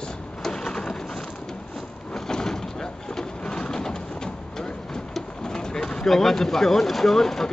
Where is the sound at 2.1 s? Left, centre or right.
Centre.